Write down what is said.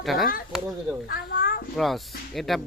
এটা না? ক্রস। এটা।